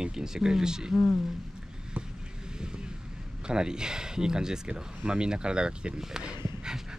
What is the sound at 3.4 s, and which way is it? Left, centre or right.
Speech, right.